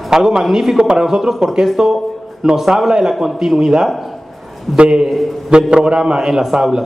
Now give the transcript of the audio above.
Algo magnífico para nosotros porque esto nos habla de la continuidad del programa en las aulas.